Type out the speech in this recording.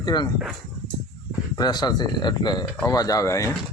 ને પ્રેશરથી એટલે અવાજ આવે અહીંયા.